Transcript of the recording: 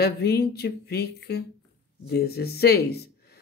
20, fica 16.